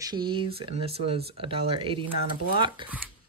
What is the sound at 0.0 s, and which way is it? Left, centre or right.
Speech, centre.